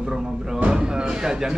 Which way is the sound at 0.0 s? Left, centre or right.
Centre.